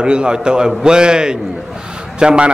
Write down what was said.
រឿងឲ្យទៅឲ្យវែងចាំបាន។